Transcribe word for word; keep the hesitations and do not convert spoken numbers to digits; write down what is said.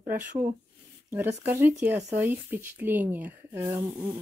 Прошу, расскажите о своих впечатлениях.